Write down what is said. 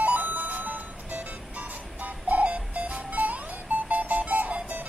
(no speech)